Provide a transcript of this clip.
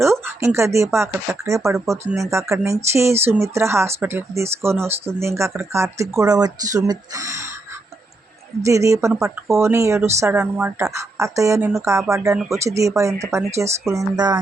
ఇంకా దీప అక్కడికక్కడే పడిపోతుంది. ఇంకా అక్కడి నుంచి సుమిత్ర హాస్పిటల్కి తీసుకొని వస్తుంది. ఇంకా అక్కడ కార్తిక్ కూడా వచ్చి దీపను పట్టుకొని ఏడుస్తాడనమాట. అత్తయ్య నిన్ను కాపాడడానికి వచ్చి దీప ఇంత పని చేసుకునిందా.